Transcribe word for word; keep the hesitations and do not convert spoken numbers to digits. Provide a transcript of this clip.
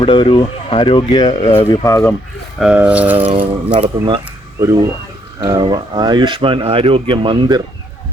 ഇവിടെ ഒരു ആരോഗ്യ ആ, വിഭാഗം ആ, നടത്തുന്ന ഒരു ആ, ആയുഷ്മാൻ ആരോഗ്യ മന്ദിർ.